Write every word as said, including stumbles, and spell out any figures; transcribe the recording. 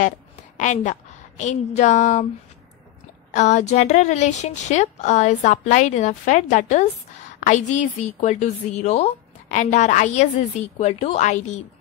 And in um, uh, general relationship uh, is applied in a F E T, that is I G is equal to zero and our I S is equal to I D.